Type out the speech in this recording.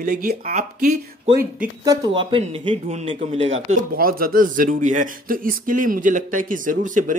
मिलेगी, आपकी कोई दिक्कत वहां पे नहीं ढूंढने को मिलेगा। तो बहुत ज्यादा जरूरी है। तो इसके लिए मुझे लगता है कि जरूर से बड़े।